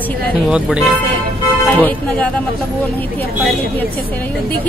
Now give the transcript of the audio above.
बहुत बढ़िया। पहले इतना ज़्यादा मतलब वो नहीं थी, अब पढ़ लिख भी अच्छे से रही।